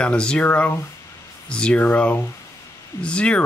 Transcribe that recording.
Down to 0, 0, 0.